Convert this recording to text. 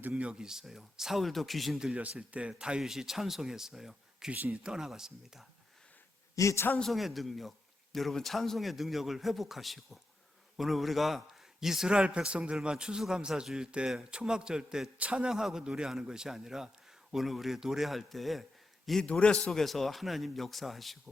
능력이 있어요. 사울도 귀신 들렸을 때 다윗이 찬송했어요. 귀신이 떠나갔습니다. 이 찬송의 능력, 여러분 찬송의 능력을 회복하시고 오늘 우리가 이스라엘 백성들만 추수감사주일 때, 초막절 때 찬양하고 노래하는 것이 아니라 오늘 우리 노래할 때에 이 노래 속에서 하나님 역사하시고.